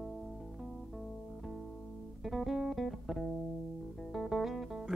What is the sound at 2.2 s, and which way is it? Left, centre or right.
Music, centre.